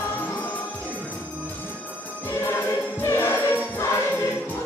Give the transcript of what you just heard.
Ni heri zaidi.